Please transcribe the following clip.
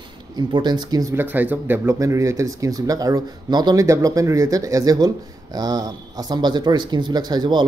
Important স্কিমছবিলাক চাই যাওক, development related স্কিমছবিলাক, আৰু not only development related, as a whole Assam বাজেটৰ স্কিমছবিলাক চাই যাব।